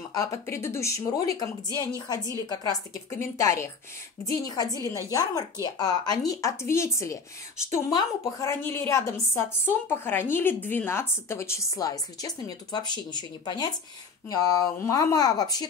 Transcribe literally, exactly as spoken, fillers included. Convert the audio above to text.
Под предыдущим роликом, где они ходили как раз-таки в комментариях, где они ходили на ярмарки, они ответили, что маму похоронили рядом с отцом, похоронили двенадцатого числа. Если честно, мне тут вообще ничего не понять. Мама вообще